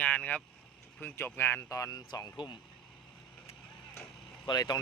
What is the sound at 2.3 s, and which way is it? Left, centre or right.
Speech, left.